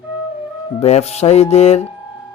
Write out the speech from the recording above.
ব্যবসায়ীদের।